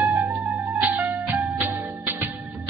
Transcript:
(no speech)